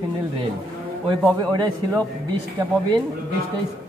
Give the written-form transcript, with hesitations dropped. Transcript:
Spindle rail, ওই bobbin ওইটাই ছিল 20টা ববিন, 20টা।